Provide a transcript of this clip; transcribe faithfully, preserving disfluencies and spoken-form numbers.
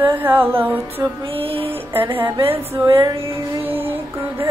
Hello to me and heavens where we could.